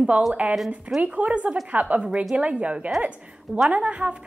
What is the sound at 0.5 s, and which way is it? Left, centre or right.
Speech, centre.